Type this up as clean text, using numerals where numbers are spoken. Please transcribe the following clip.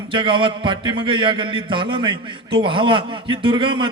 तुमच्या गावात पाठीमागे या गल्लीत झाला नाही तो व्हावा, ही दुर्गा.